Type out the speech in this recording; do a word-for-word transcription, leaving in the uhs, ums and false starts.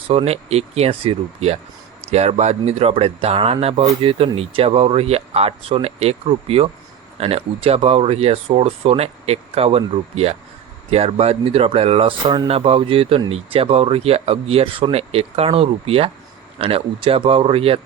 ને એક્યાસી રૂપિયા. ત્યારબાદ મિત્રો, આપણે ધાણાના ભાવ જોઈએ તો નીચા ભાવ રહ્યા આઠસો ને એક રૂપિયો અને ઊંચા ભાવ રહ્યા સોળસો ને એકાવન રૂપિયા. ત્યારબાદ મિત્રો, આપણે લસણના ભાવ જોઈએ તો નીચા ભાવ રહ્યા અગિયારસો ને એકાણું રૂપિયા અને ઊંચા ભાવ રહ્યા.